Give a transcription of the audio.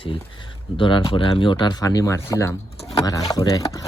ধরার পরে আমি ওটার পানি মারছিলাম, মারার পরে।